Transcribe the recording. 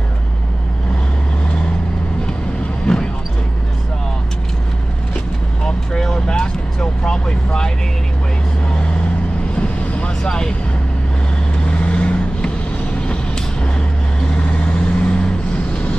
I plan on taking this off trailer back until probably Friday anyway, so unless I